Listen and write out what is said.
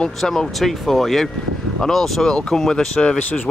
Months MOT for you, and also it'll come with a service as